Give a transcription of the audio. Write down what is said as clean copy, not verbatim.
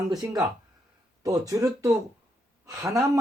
것인가? 또 주류뚝 하나만.